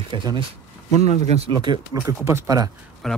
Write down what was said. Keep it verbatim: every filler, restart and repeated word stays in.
Bueno, no lo que, lo que ocupas para, para.